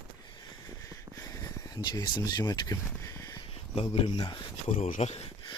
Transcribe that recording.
Dzisiaj jestem z ziomeczkiem dobrym na porożach.